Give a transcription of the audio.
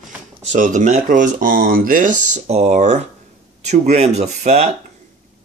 So the macros on this are 2 grams of fat,